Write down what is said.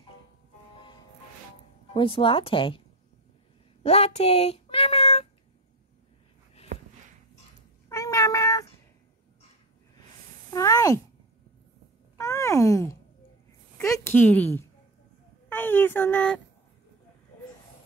Where's Latte? Latte! Meow meow. Hi, meow meow. Hi. Hi. Good kitty. Hi, Hazelnut.